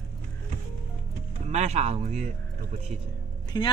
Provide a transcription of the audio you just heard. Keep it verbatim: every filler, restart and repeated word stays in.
买啥东西都不提劲。听见。